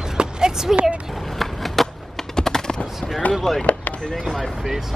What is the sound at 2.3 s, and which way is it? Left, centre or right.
Typing, left.